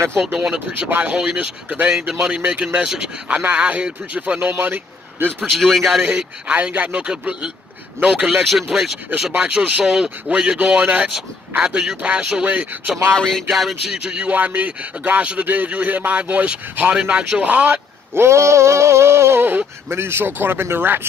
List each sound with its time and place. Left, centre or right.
0.3 s speech: right
1.9 s speech: centre
4.5 s speech: right
5.6 s speech: centre
6.0 s speech: right
8.3 s speech: centre
9.4 s speech: centre
13.5 s speech: centre
14.0 s speech: centre
14.3 s speech: right
16.9 s speech: centre
17.4 s speech: right
18.1 s a sound: right
19.9 s speech: right